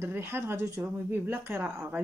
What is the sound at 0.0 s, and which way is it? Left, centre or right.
Speech, right.